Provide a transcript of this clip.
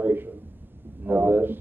No. Of this.